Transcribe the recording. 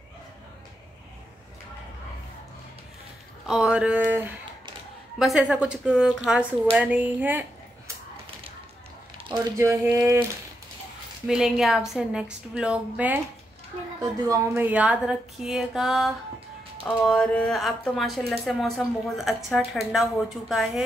और बस ऐसा कुछ खास हुआ नहीं है। और जो है मिलेंगे आपसे नेक्स्ट व्लॉग में, तो दुआओं में याद रखिएगा। और अब तो माशाल्लाह से मौसम बहुत अच्छा ठंडा हो चुका है।